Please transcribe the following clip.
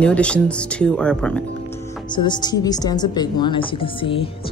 New additions to our apartment. So this TV stand's a big one. As you can see, it's